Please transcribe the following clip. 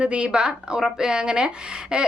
ദീപ അങ്ങനെ.